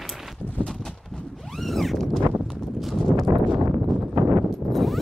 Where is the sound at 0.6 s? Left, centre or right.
Centre.